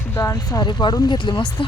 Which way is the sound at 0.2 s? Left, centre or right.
Left.